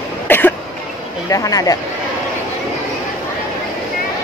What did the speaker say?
Mudah-mudahan ada.